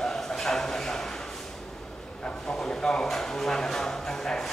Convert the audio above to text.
สำคัญสำหรับเรา ครับก็คงจะต้องมุ่งมั่นแล้วก็ตั้งใจ